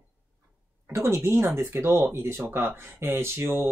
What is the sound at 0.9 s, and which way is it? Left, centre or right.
Speech, right.